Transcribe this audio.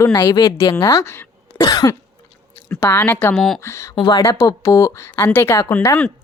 నైవేద్యంగా పానకము, వడపప్పు, అంతేకాకుండా.